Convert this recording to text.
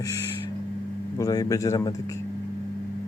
Burayı beceremedik.